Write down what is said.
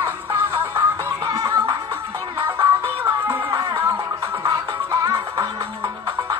I'm a Barbie girl in the Barbie world. Life in plastic.